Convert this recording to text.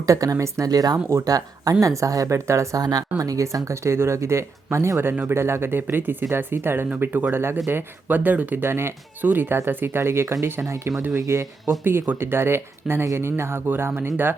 ಪುಟ್ಟಕ್ಕನ ಮೆಸ್ನಲ್ಲಿ ರಾಮ್ ಊಟ, ಅಣ್ಣನ ಸಹಾಯ ಬೇಡ್ತಾಳ ಸಹನಾ. ರಾಮನಿಗೆ ಸಂಕಷ್ಟ ಎದುರಾಗಿದೆ. ಮನೆಯವರನ್ನು ಬಿಡಲಾಗದೆ, ಪ್ರೀತಿಸಿದ ಸೀತಾಳನ್ನು ಬಿಟ್ಟುಕೊಡಲಾಗದೆ ಒದ್ದಾಡುತ್ತಿದ್ದಾನೆ. ಸೂರಿ ತಾತ ಸೀತಾಳಿಗೆ ಕಂಡೀಷನ್ ಹಾಕಿ ಮದುವೆಗೆ ಒಪ್ಪಿಗೆ ಕೊಟ್ಟಿದ್ದಾರೆ. ನನಗೆ ನಿನ್ನ ಹಾಗೂ ರಾಮನಿಂದ.